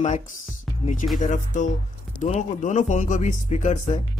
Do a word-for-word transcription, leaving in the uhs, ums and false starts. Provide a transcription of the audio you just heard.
Max नीचे की तरफ तो दोनों को दोनों फ़ोन को भी स्पीकर्स है।